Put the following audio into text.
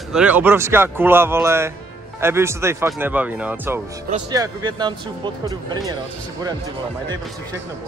Tady je obrovská kula, vole. Ebi už to tady fakt nebaví, no, co už. Prostě jako Vietnamců v podchodu v Brně, no, co si budem, ty vole, mají tady prostě všechno, vole.